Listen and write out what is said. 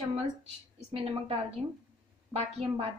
चम्मच इसमें नमक डाल रही हूँ, बाकी हम बाद।